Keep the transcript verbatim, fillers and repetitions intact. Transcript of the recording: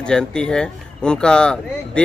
जयंती है, उनका।